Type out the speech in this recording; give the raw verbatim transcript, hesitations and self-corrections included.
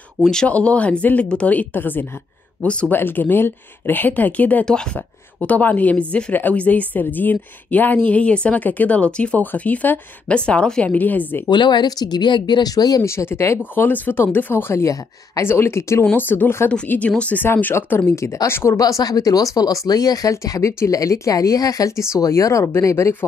وان شاء الله هنزلك بطريقة تخزينها. بصوا بقى الجمال، ريحتها كده تحفة، وطبعا هي مش زفره قوي زي السردين، يعني هي سمكة كده لطيفة وخفيفة، بس اعرفي اعمليها إزاي. ولو عرفتي تجيبيها كبيرة شوية مش هتتعبك خالص في تنظيفها وخليها. عايزه اقولك الكيلو ونص دول خدوا في ايدي نص ساعة مش أكتر من كده. اشكر بقى صاحبه الوصفة الأصلية خالتي حبيبتي اللي قالت لي عليها، خالتي الصغيرة، ربنا يبارك في.